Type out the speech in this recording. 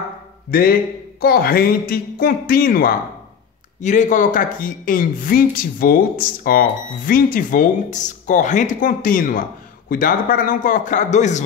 de corrente contínua. Irei colocar aqui em 20 volts, ó, 20 volts, corrente contínua. Cuidado para não colocar 2